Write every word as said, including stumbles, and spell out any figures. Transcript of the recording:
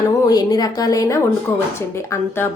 మనము ఎన్ని రకాలైనా వండుకోవచ్చండి, అంత.